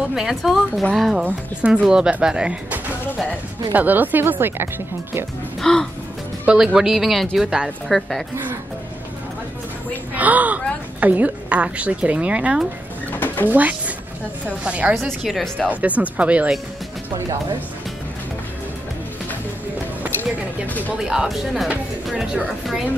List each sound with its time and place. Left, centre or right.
0.1 s a woman's voice: centre
3.7 s speech: right
5.6 s music: centre
6.4 s a woman's voice: centre
10.1 s a woman's voice: centre
13.1 s a sound: left
13.5 s a woman's voice: centre
15.2 s a woman's voice: centre
15.7 s speech: centre
20.6 s speech: left
21.0 s a woman's voice: centre